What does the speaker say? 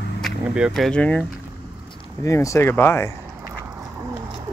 You gonna be okay, Junior? You didn't even say goodbye.